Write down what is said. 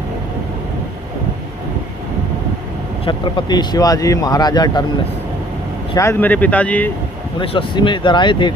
छत्रपति शिवाजी महाराजा terminus. शायद मेरे पिताजी 1980 में इधर आए थे।